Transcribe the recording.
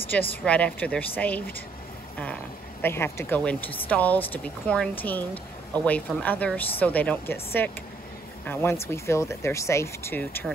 Just right after they're saved, they have to go into stalls to be quarantined away from others so they don't get sick. Once we feel that they're safe to turn